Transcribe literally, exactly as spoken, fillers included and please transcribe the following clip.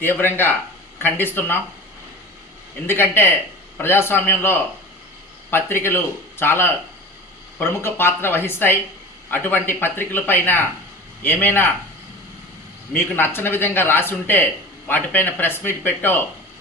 తీవ్రంగా ఖండిస్తున్నాం. ఎందుకంటే ప్రజాస్వామ్యంలో పత్రికలు చాలా ప్రముఖ పాత్ర వహిస్తాయి. అటువంటి పత్రికలపైన ఏమైనా మీకు నచ్చని విధంగా రాసి ఉంటే వాటిపైన ప్రెస్ మీట్ పెట్టో.